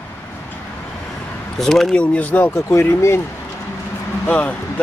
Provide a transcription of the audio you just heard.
Звонил, не знал, какой ремень. А, да.